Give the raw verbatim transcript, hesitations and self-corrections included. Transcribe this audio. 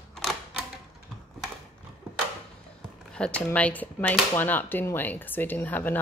Had to make, make one up, didn't we? Because we didn't have enough.